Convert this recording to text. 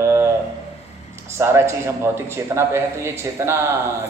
सारा चीज़ हम भौतिक चेतना पे है, तो ये चेतना।